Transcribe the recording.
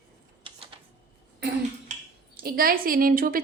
ఈ గైస్ నేను చూపి.